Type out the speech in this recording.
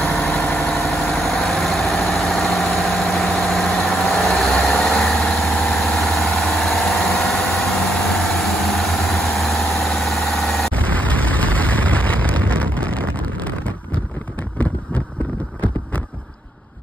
(no speech)